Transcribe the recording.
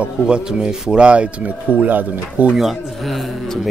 Kuwa tumefurahi, tumekula, tumekunywa.